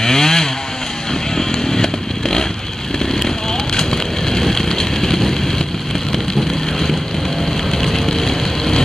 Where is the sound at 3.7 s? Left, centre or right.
Centre.